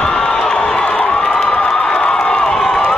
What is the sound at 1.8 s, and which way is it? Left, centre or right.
Crowd, left.